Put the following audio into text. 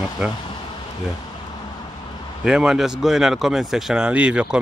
Up there. Yeah. Yeah, man, just go in the comment section and leave your comment.